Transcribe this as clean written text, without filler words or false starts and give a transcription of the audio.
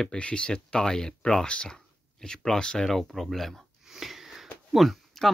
Și se taie plasa. Deci plasa era o problemă. Bun, cam.